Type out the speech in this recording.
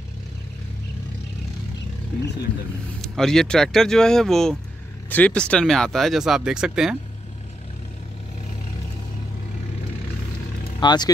3 cylinder में। और ये ट्रैक्टर जो है वो 3 पिस्टन में आता है, जैसा आप देख सकते हैं। आज के।